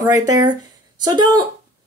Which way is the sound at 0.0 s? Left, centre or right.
Centre.